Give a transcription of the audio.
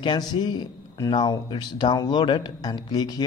You can see now it's downloaded, and click here.